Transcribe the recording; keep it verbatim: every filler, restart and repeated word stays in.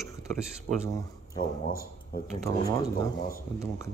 Которая здесь использована. Алмаз. Это Тут алмаз, да? Алмаз. Я думал,